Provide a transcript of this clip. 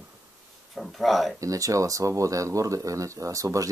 From pride. И начало свободы от гордости, освобождения.